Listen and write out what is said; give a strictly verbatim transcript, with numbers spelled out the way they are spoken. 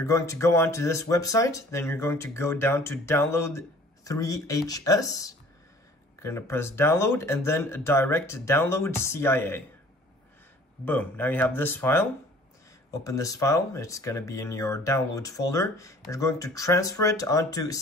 You're going to go onto this website, then you're going to go down to download three H S. You're gonna press download and then direct download C I A. Boom, now you have this file. Open this file, it's gonna be in your downloads folder. You're going to transfer it onto